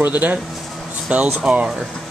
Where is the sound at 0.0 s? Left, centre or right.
Right.